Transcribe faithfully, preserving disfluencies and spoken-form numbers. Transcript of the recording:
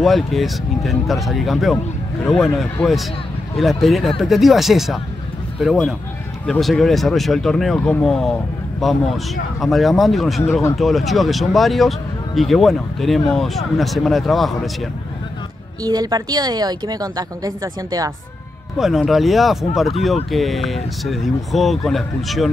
Igual que es intentar salir campeón. Pero bueno, después la, la expectativa es esa. Pero bueno, después hay que ver el desarrollo del torneo, cómo vamos amalgamando y conociéndolo con todos los chicos, que son varios, y que bueno, tenemos una semana de trabajo recién. Y del partido de hoy, ¿qué me contás? ¿Con qué sensación te vas? Bueno, en realidad fue un partido que se desdibujó con la expulsión.